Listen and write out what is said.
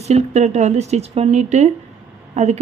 Silk த்ரெட்டை வந்து stitch பண்ணிவிட்டு அதுக்கு.